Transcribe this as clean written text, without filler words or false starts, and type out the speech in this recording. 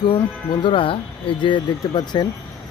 বন্ধুরা, এই যে দেখতে পাচ্ছেন।